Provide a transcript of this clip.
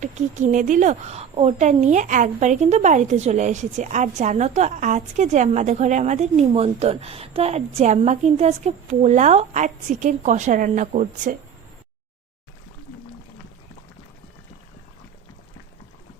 কি কিনে দিল, ওটা নিয়ে একবারে কিন্তু বাড়িতে চলে এসেছে। আর জানো তো আজকে জ্যাম্মাদের ঘরে আমাদের নিমন্ত্রণ, তো জ্যাম্মা কিন্তু আজকে পোলাও আর চিকেন কষা রান্না করছে।